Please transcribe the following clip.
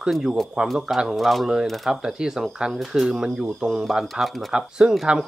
ขึ้นอยู่กับความต้องการของเราเลยนะครับแต่ที่สำคัญก็คือมันอยู่ตรงบานพับนะครับซึ่งทำ